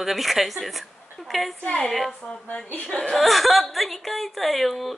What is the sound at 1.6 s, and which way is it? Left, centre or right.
Speech, centre.